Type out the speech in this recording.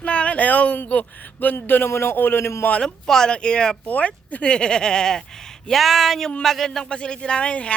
Namin. Ayun, ganda naman ng ulo ni Manang, parang airport. Yan, yung magandang facility namin.